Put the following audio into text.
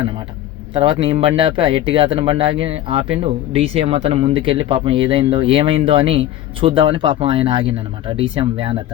అనమాట. తర్వాత నేను బండి ఆపి ఆ ఎర్టిగా అతను బండి ఆపిండు. డీసీఎం అతను ముందుకెళ్ళి పాపం ఏమైందో అని చూద్దామని పాపం ఆయన ఆగిండు అనమాట. డీసీఎం వ్యాన్ అతను.